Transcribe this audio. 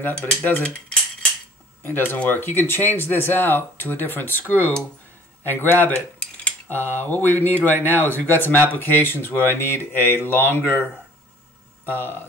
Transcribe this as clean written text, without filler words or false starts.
But it doesn't work. You can change this out to a different screw and grab it. What we need right now is we've got some applications where I need a longer